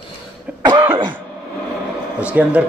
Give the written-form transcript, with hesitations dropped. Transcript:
उसके अंदर।